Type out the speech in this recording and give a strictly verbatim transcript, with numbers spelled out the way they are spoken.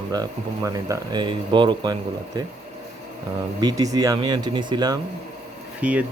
আমরা, মানে এই বড় কয়েনগুলোতে। বিটিসি আমি এন্ট্রি নিয়েছিলাম ফিয়ের।